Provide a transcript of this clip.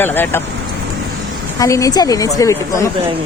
ഉള്ളത് കേട്ടോ. അലീനേച്ചി അലീനേച്ചിയുടെ വീട്ടിൽ പോകുന്നു.